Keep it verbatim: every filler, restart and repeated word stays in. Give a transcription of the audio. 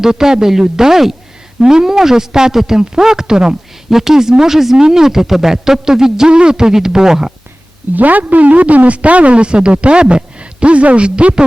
До тебе людей не може стати тим фактором, який зможе змінити тебе, тобто відділити від Бога. Як би люди не ставилися до тебе, ти завжди